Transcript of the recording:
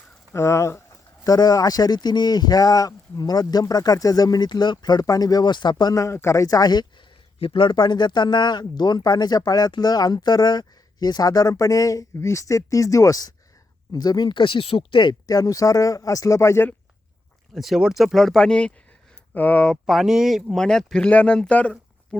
तर अशा रीतीने ह्या मध्यम प्रकारच्या जमिनीतलं फ्लड पाणी व्यवस्थापन करायचं आहे. हे फ्लड पाणी देताना दोन पाण्याच्या पाळ्यातलं अंतर हे साधारणपणे 20 ते 30 दिवस, जमीन कशी सुकते त्यानुसार असलं पाहिजे. शेवटचं फ्लड पाणी, पाणी मण्यात फिरल्यानंतर.